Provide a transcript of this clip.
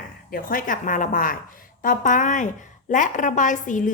เดี๋ยวค่อยกลับมาระบาย ต่อไป และระบายสีเหลือง